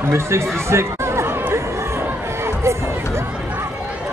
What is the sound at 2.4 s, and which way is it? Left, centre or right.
Crowd, right.